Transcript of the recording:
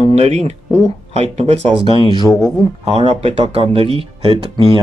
Ու հայտնվեց Ազգային ժողովում հանրապետականների հետ։